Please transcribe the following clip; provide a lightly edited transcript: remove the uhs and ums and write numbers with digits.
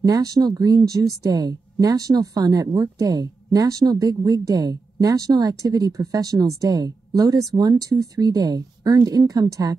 National Green Juice Day, National Fun at Work Day, National Big Wig Day, National Activity Professionals Day, Lotus 123 Day, Earned Income Tax.